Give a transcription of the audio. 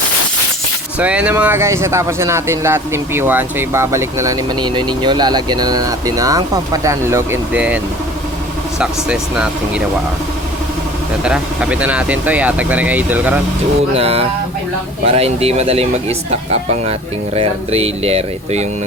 So ayan na mga guys, natapos na natin lahat limpyuhan. So ibabalik na lang ni Maninoy ninyo, lalagyan na lang natin ng pampadanlog and then success natin ginawa. So tara, kapit na natin to, iatag na rin kay Idol karon. Una, para hindi madaling mag-stack up ang ating rear trailer, ito yung